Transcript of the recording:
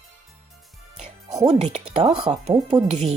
Ходить птаха по подвір'ю.